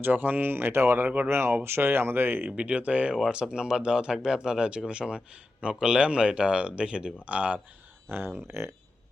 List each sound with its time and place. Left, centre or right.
0.0 s speech: right
2.6 s speech: right
3.5 s speech: centre
8.1 s speech: right
8.4 s speech: right